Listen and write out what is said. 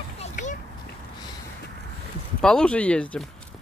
По луже ездим.